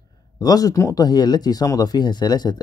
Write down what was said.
غزوة مؤتة هي التي صمد فيها 3.